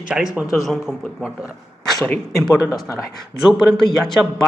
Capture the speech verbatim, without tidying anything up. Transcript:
चाळीस पॉईंटचा झोन खूप important, sorry, important असणार आहे. जोपर्यंत याच्या.